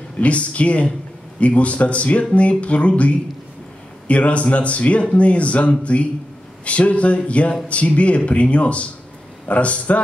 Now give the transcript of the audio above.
Леске и густоцветные пруды, и разноцветные зонты. Все это я тебе принес.